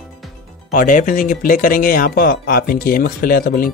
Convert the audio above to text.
और डायरेक्ट इनकी प्ले करेंगे यहाँ पर आप इनकी MX player तो लिंक।